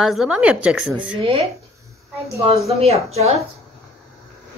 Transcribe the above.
Bazlama mı yapacaksınız? Evet. Bazlama yapacağız.